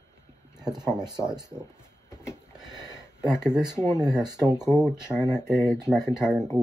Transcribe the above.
Had to find my size though. Back of this one, it has Stone Cold, Chyna, Edge, McIntyre, and